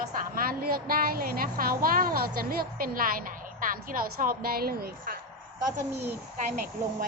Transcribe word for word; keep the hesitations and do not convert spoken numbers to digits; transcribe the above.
เราสามารถเลือกได้เลยนะคะว่าเราจะเลือกเป็นลายไหนตามที่เราชอบได้เลยค่ะ ก็จะมีลายแม็กลงไว้